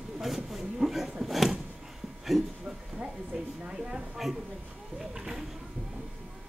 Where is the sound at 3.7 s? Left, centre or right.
Right.